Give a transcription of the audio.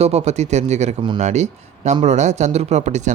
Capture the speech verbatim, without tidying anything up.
தோப்பை பற்றி தெரிஞ்சுக்கிறதுக்கு முன்னாடி நம்மளோட சந்துரு ப்ராப்பர்ட்டி சேனல்.